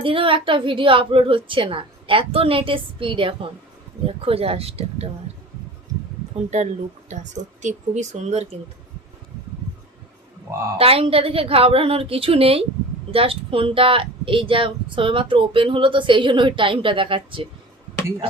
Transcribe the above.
দিনেও একটা video upload হচ্ছে না, এত নেটের স্পিড এখন। দেখো জাস্ট একটা বার ফোনটার লুকটা সত্যি খুবই সুন্দর কিন্তু। টাইমটা দেখে ঘাবড়ানোর কিছু নেই, জাস্ট ফোনটা এই যা সবেমাত্র ওপেন হলো তো সেই জন্য ওই টাইমটা দেখাচ্ছে।